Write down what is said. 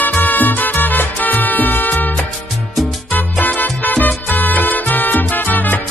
(no speech)